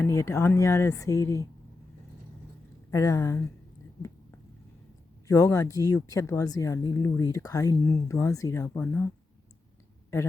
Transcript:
နေတအားများတဲ့ဆေးတွေအဲ့ဒါရောဂါကြီးကိုဖြတ်သွားစေတာလေလူတွေတခါကြီးနူသွားစေတာပေါ့နော်။ အဲ့